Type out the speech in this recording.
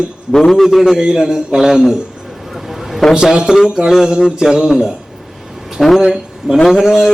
ഭൂമിപുത്രിയുടെ കയ്യിലാണ് വള തന്നത്. അപ്പോൾ ശാസ്ത്രവും കാളിദാസനോട് ചേർന്നുള്ളതാണ്. അങ്ങനെ മനോഹരമായ.